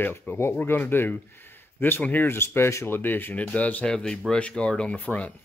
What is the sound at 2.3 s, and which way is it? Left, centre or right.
Speech, left.